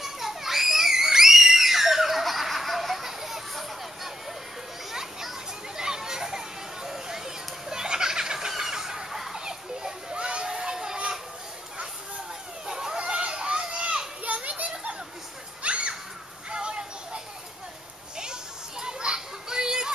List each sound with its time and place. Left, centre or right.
0.0 s screaming: centre
5.8 s children playing: centre
12.6 s children playing: centre; by 15.0 s right
15.6 s a sound: right
18.1 s children playing: centre